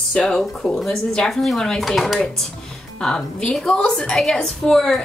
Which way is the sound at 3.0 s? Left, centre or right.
Centre.